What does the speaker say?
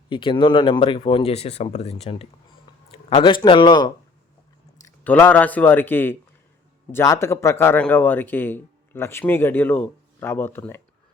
ఈ కింద ఉన్న నెంబర్కి ఫోన్ చేసి సంప్రదించండి. ఆగస్టు నెలలో తులారాశి వారికి జాతక ప్రకారంగా వారికి లక్ష్మీ గడియలు రాబోతున్నాయి.